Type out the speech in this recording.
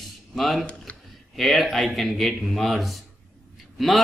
1. Here I can get merge.